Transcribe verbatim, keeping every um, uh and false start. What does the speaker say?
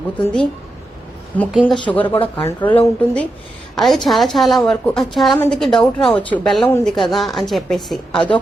తగ్గుతుంది. ముఖ్యంగా షుగర్ కూడా కంట్రోల్లో ఉంటుంది. అలాగే చాలా చాలా వరకు చాలా మందికి డౌట్ రావచ్చు, బెల్లం ఉంది కదా అని చెప్పేసి. అదొక.